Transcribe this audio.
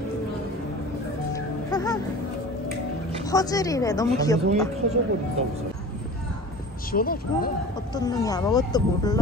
퍼즐이래. 너무 귀엽다. 감성이 터져버린다, 우선. 시원하다. 어떤 놈이 아무것도 몰라.